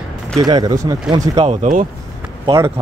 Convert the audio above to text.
क्या क्या करे उसने, कौन सी कहावत है वो, पहाड़।